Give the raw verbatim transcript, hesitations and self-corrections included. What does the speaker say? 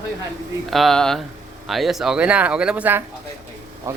Yung holiday. Ah, ayos, okay na. Okay na, boss, ha? Okay, okay.